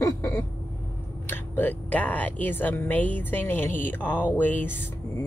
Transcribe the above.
But God is amazing and he always